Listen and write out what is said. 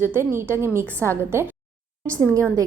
ಜೊತೆ ನೀಟಾಗಿ ಮಿಕ್ಸ್ ಆಗುತ್ತೆ. ಫ್ರೆಂಡ್ಸ್, ನಿಮಗೆ ಒಂದು.